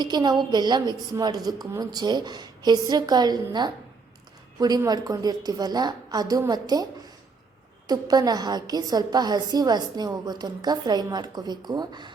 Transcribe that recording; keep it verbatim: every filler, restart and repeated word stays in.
ಇದಕ್ಕೆ ನಾವು ಬೆಲ್ಲ ಮಿಕ್ಸ್ ಮಾಡೋದಕ್ಕೂ ಮುಂಚೆ ಹೆಸರು ಕಾಳನ್ನ ಪುಡಿ ಮಾಡ್ಕೊಂಡಿರ್ತೀವಲ್ಲ, ಅದು ಮತ್ತು ತುಪ್ಪನ ಹಾಕಿ ಸ್ವಲ್ಪ ಹಸಿ ವಾಸನೆ ಹೋಗೋ ತನಕ ಫ್ರೈ ಮಾಡ್ಕೋಬೇಕು.